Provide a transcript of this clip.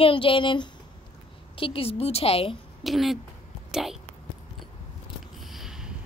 Get him, Jaden. Kick his booty. You're gonna die.